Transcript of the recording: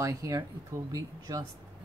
Here it will be just